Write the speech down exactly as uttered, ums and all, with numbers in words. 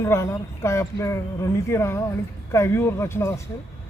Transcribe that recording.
राहणार, काय आपले रणनीती राहणार आणि काय व्यूह रचना असेल.